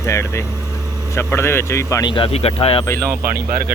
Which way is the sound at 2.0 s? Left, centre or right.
Left.